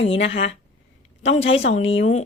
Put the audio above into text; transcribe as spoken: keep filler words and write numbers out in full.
อย่างนี้นะคะ ต้องใช้สองนิ้ว